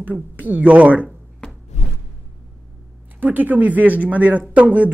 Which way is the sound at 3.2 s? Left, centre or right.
Right.